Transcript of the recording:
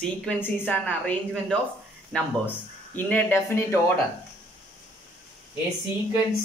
Sequence is an arrangement of numbers in a definite order. A sequence.